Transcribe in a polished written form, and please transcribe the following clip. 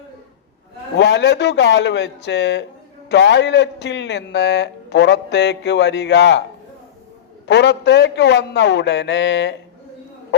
വലതുകാൽ വെച്ച് ടോയ്ലറ്റിൽ നിന്ന് പുറത്തേക്ക് വരിക. പുറത്തേക്ക് വന്ന ഉടനെ.